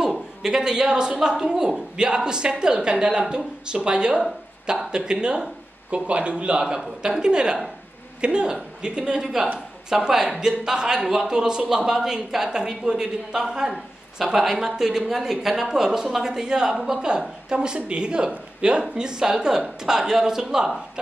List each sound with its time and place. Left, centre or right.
0.4 s a man's voice: centre